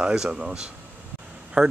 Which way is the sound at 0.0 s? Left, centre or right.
Centre.